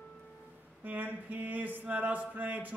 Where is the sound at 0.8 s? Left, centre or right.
Right.